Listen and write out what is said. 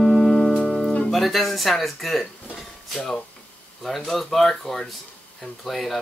But it doesn't sound as good. So learn those bar chords and play it up.